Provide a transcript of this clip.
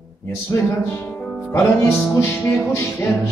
Nie słychać w palonisku śmiechu świerszczy.